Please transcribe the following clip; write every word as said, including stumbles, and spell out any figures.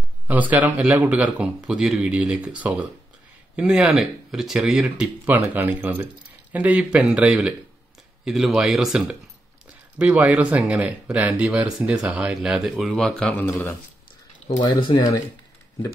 നമസ്കാരം, എല്ലാ കൂട്ടുകാർക്കും പുതിയൊരു വീഡിയോയിലേക്ക് സ്വാഗതം. ഇന്ന് ഞാൻ ഒരു ചെറിയൊരു ടിപ്പാണ് കാണിക്കുന്നത്. എന്റെ ഈ പെൻഡ്രൈവിൽ ഇതിൽ വൈറസ് ഉണ്ട്. അപ്പോൾ ഈ വൈറസ് എങ്ങനെ ഒരു ആൻറ്റി വൈറസിന്റെ സഹായം ഇല്ലാതെ ഒഴിവാക്കാം എന്നുള്ളതാണ്. അപ്പോൾ വൈറസ് ഞാൻ എന്റെ